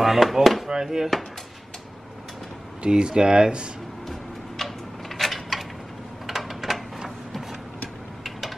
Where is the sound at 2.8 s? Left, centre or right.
Right.